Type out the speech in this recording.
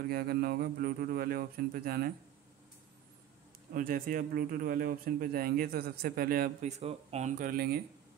क्या करना होगा, ब्लूटूथ वाले ऑप्शन पे जाना है और जैसे ही आप ब्लूटूथ वाले ऑप्शन पे जाएंगे तो सबसे पहले आप इसको ऑन कर लेंगे।